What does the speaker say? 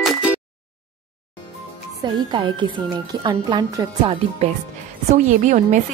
सही कहा है किसी ने कि unplanned trips are the best. So ये भी उनमें से।